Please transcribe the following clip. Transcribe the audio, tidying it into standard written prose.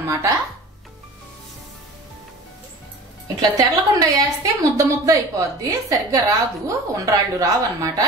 అన్నమాట. ఇట్లా తెరలకుండా వేస్తే ముద్ద ముద్ద అయిపోద్ది, సరిగ్గా రాదు, ఉండ్రాళ్ళు రావన్నమాట.